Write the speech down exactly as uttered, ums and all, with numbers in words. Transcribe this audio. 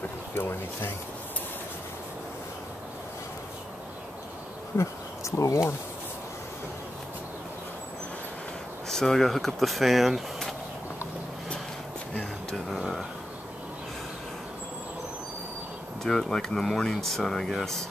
I can feel anything. Huh, it's a little warm. So I gotta hook up the fan and uh, do it like in the morning sun, I guess.